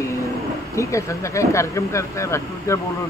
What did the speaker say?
ठीक आहे, संध्याकाळी कार्यक्रम करताय, राष्ट्रपतीला बोलवलं.